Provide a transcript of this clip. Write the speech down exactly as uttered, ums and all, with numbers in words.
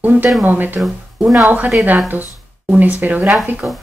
un termómetro, una hoja de datos, un esferográfico.